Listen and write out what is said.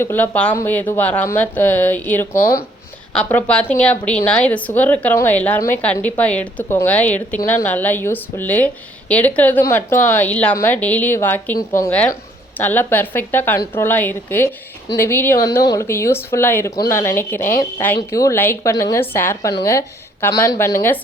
வீட்டுக்குள்ளே பாம்பு எதுவும் வராமல் இருக்கும். அப்புறம் பார்த்தீங்க அப்படின்னா இது சுகர் இருக்கிறவங்க எல்லாருமே கண்டிப்பாக எடுத்துக்கோங்க. எடுத்திங்கன்னா நல்லா யூஸ்ஃபுல்லு. எடுக்கிறது மட்டும் இல்லாமல் டெய்லி வாக்கிங் போங்க, நல்லா பெர்ஃபெக்டாக கண்ட்ரோலாக இருக்குது. இந்த வீடியோ வந்து உங்களுக்கு யூஸ்ஃபுல்லாக இருக்கும்னு நான் நினைக்கிறேன். Thank you. Like பண்ணுங்கள், ஷேர் பண்ணுங்கள், கமெண்ட் பண்ணுங்கள்.